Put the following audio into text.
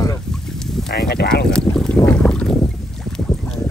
Hai cái chả luôn rồi.